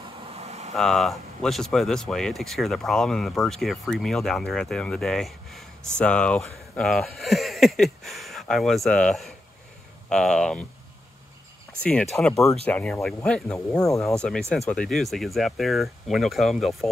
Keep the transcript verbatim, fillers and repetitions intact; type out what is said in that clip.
Uh, let's just put it this way. It takes care of the problem, and the birds get a free meal down there at the end of the day. So, uh, I was, uh, um, seeing a ton of birds down here. I'm like, what in the world? And all of a sudden it makes sense. What they do is they get zapped there, wind will come, they'll fall.